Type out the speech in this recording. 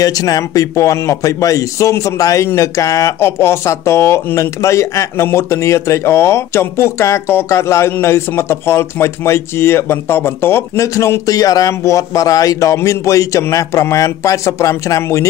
ឆ្នាំ2023 សូមសម្ដែងនៅការអបអរសាទរនិងក្តីអនុមោទនាត្រេកអរចំពោះការកកើតឡើងនៅសមិទ្ធផលថ្មីៗជាបន្តបន្ទាប់នៅក្នុងទីអារាមវត្តបារាយដ៏មានវ័យចំណាស់ប្រមាណ85ឆ្នាំមួយ។